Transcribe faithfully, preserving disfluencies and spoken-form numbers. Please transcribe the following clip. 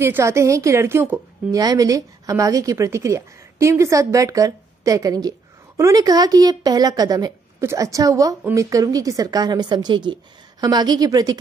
ये चाहते हैं कि लड़कियों को न्याय मिले। हम आगे की प्रतिक्रिया टीम के साथ बैठकर तय करेंगे। उन्होंने कहा कि ये पहला कदम है, कुछ अच्छा हुआ, उम्मीद करूंगी कि सरकार हमें समझेगी। हम आगे की प्रतिक्रिया।